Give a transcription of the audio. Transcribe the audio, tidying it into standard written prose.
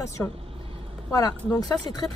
Voilà, donc ça c'est très.